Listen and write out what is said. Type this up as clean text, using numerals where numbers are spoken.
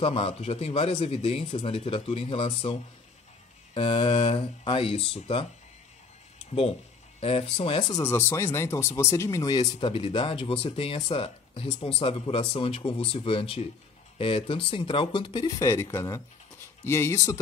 Glutamato. Já tem várias evidências na literatura em relação a isso, tá? Bom, são essas as ações, né? Então, se você diminuir a excitabilidade, você tem essa responsável por ação anticonvulsivante tanto central quanto periférica, né? E é isso.